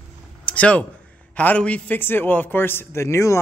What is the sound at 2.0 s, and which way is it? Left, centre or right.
Speech, left.